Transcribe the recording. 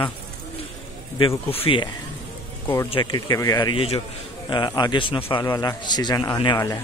बेवकूफ़ी है coat jacket के बगैर। ये जो आगे स्नोफॉल वाला सीज़न आने वाला है।